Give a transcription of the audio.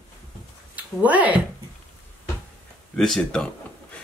What? This shit thump.